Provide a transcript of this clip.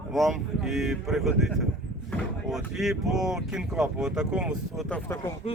Вам і пригодиться. От. І по кінкапу, в такому.